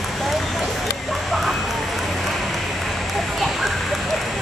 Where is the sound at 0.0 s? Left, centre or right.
Centre.